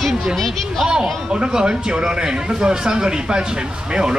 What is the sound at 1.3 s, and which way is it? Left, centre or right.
Speech, centre.